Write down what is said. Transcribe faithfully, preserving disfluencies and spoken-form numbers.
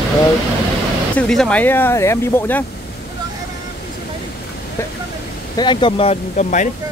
Ờ, sự đi xe máy để em đi bộ nhá. Thế, thế anh cầm cầm máy đi.